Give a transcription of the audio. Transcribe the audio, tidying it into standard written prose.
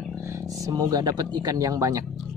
Semoga dapat ikan yang banyak.